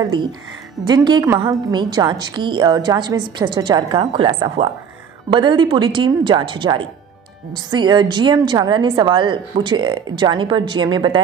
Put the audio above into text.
दी, जिनकी एक माह में जांच की और जांच में भ्रष्टाचार का खुलासा हुआ। बदल दी पूरी टीम, जांच जारी। जीएम जांगड़ा ने सवाल पूछे जाने पर जीएम ने बताया।